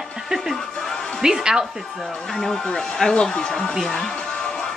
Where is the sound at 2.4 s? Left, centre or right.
Centre.